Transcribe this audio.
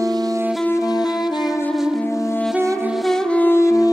(no speech)